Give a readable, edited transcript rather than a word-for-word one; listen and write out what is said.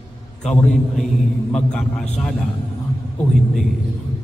Ikaw rin ay magkakasala o hindi.